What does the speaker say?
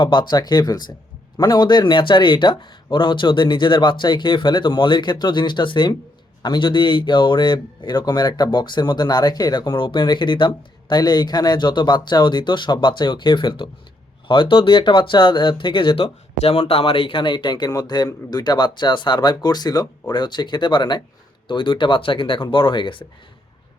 বাচ্চা খেয়ে ফেলছে। মানে ওদের নেচারই এটা, ওরা হচ্ছে ওদের নিজেদের বাচ্চাই খেয়ে ফেলে। তো মলির ক্ষেত্রেও জিনিসটা সেম। আমি যদি এই ওরে এরকমের একটা বক্সের মধ্যে না রেখে এরকম ওপেন রেখে দিতাম, তাইলে এইখানে যত বাচ্চা ও দিত সব বাচ্চাই ও খেয়ে ফেলতো। হয়তো দুই একটা বাচ্চা থেকে যেত, যেমনটা আমার এইখানে এই ট্যাঙ্কের মধ্যে দুইটা বাচ্চা সারভাইভ করছিল, ওরে হচ্ছে খেতে পারে নাই। তো ওই দুইটা বাচ্চা কিন্তু এখন বড় হয়ে গেছে।